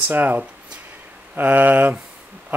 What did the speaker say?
Out.